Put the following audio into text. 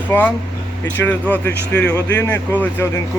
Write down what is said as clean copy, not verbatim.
Фан. І через 24 години колиться один.